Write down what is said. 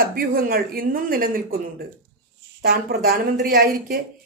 അഭ്യൂഹങ്ങൾ ഇന്നും നിലനിൽക്കുന്നുണ്ട്. താൻ പ്രധാനമന്ത്രിയായിരിക്കെ.